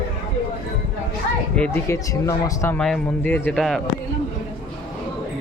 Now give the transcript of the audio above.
এদিকে ছিন্নমস্তা মায়ের মন্দির যেটা।